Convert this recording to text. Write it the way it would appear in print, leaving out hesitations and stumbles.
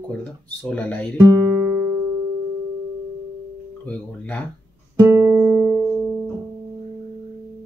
Cuerda, sol al aire, luego la.